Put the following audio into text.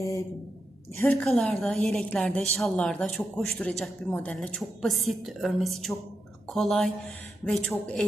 Hırkalarda, yeleklerde, şallarda çok hoş duracak bir modelle. Çok basit, örmesi çok kolay ve çok